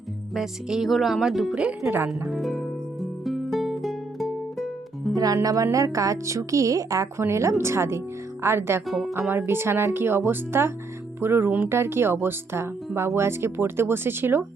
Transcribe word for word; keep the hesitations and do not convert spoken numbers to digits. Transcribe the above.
ব্যাস, এই হলো আমার দুপুরের রান্না। রান্নাবান্নার কাজ চুকিয়ে এখন এলাম ছাদে। আর দেখো আমার বিছানার কি অবস্থা, পুরো রুমটার কি অবস্থা। বাবু আজকে পড়তে বসেছিল।